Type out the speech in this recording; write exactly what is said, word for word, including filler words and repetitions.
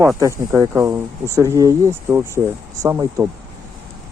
Техніка, яка у Сергія є, то взагалі самий топ.